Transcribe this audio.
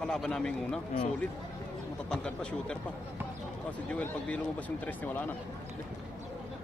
Kalaban namin una, solid. Matatangkad pa, shooter pa. Tapos si Joel, pag di lumabas yung tres niya, wala na.